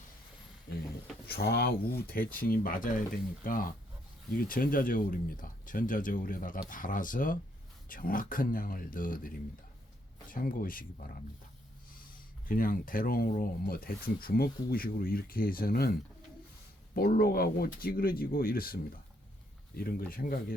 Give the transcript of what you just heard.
예, 좌우 대칭이 맞아야 되니까 이게 전자저울입니다. 전자저울에다가 달아서 정확한 양을 넣어 드립니다. 참고하시기 바랍니다. 그냥 대롱으로 뭐 대충 주먹구구식으로 이렇게 해서는 볼록하고 찌그러지고 이렇습니다. 이런 걸 생각해.